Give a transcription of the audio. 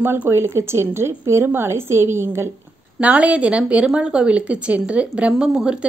பெருமாள் கோயிலுக்கு சென்று பெருமாளை சேவியுங்கள். நாளைய தினம் பெருமாள் கோவிலுக்கு சென்று பிரம்ம முகூர்த்த